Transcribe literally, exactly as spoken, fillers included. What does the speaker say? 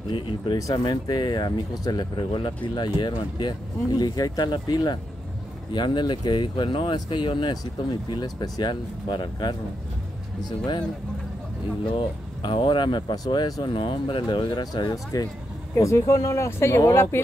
Y, y precisamente a mi hijo se le fregó la pila ayer o antier. Y le dije: "Ahí está la pila". Y ándele que dijo él: "No, es que yo necesito mi pila especial para el carro". Dice: "Bueno". Y luego, ahora me pasó eso, no, hombre, le doy gracias a Dios que... Que su hijo no lo- se llevó la pila.